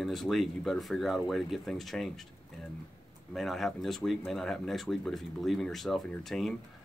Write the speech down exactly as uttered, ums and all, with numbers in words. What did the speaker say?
In this league, you better figure out a way to get things changed. And it may not happen this week, may not happen next week, but if you believe in yourself and your team,